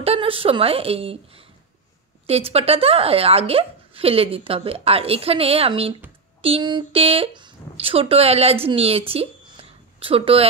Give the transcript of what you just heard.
ফোটানোর সময় এই তেজপাতাটা আগে ফেলে দিতে হবে। আর এখানে আমি 3টে ছোটো এলাচ নিয়েছি। ছোটো।